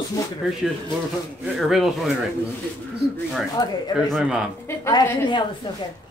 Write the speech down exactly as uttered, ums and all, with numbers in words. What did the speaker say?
Here she is. Everybody smoking ring. All right. Okay, Here's my mom. I have to inhale this, okay.